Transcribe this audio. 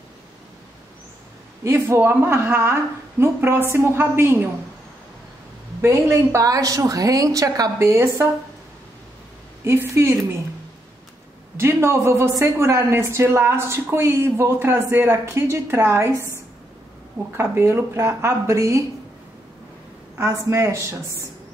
E vou amarrar no próximo rabinho. Bem lá embaixo, rente a cabeça e firme. De novo, eu vou segurar neste elástico e vou trazer aqui de trás o cabelo para abrir as mechas.